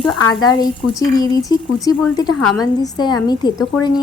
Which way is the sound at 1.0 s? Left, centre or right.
Centre.